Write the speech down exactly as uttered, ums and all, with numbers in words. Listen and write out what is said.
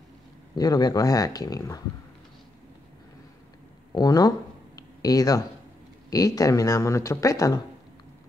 Yo lo voy a coger aquí mismo. Uno y dos. Y terminamos nuestro pétalo.